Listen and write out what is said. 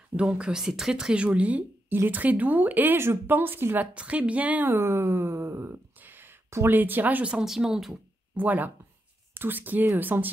Donc c'est très très joli. Il est très doux et je pense qu'il va très bien pour les tirages sentimentaux. Voilà, tout ce qui est sentimental.